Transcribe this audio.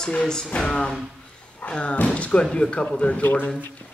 Is just go ahead and do a couple there, Jordan.